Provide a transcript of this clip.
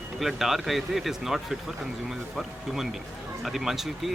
ఒకవేళ డార్క్ అయితే it is not fit for consumer, for human being. అది మనుషులకి.